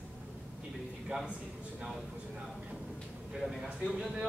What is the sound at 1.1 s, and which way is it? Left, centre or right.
Speech, centre.